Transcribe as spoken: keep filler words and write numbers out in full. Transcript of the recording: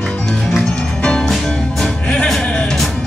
Yeah.